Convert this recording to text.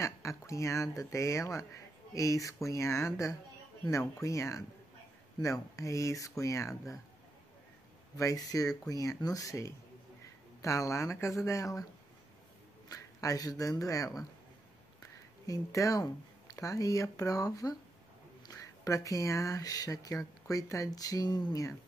A cunhada dela, ex-cunhada, não, cunhada, não, é ex-cunhada, vai ser cunhada, não sei. Tá lá na casa dela, ajudando ela. Então, tá aí a prova pra quem acha que a coitadinha.